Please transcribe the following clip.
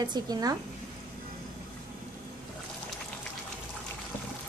গেছে কিনা।